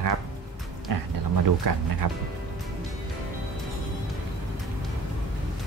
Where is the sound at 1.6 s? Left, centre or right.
Right.